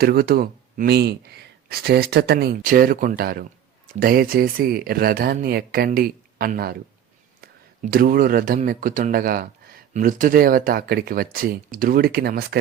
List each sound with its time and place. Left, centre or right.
0.0 s speech: right